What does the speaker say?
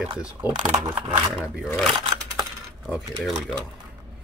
Get this open with one hand, I'd be all right. Okay, there we go.